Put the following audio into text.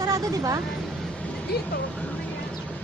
Sarado, di ba? Dito.